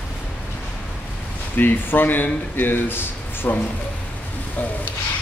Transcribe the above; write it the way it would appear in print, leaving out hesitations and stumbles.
The front end is from